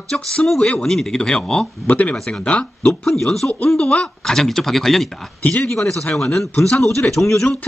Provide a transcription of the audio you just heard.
적 스모그의 원인이 되기도 해요. 뭐 때문에 발생한다? 높은 연소 온도와 가장 밀접하게 관련이 있다. 디젤 기관에서 사용하는 분산 노즐의 종류 중